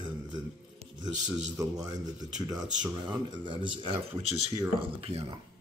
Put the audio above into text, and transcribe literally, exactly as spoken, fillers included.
And then this is the line that the two dots surround, and that is F, which is here on the piano.